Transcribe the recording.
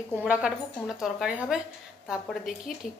কুমড়া কাটবো, কুমড়া তরকারি হবে, তারপরে দেখি ঠিক।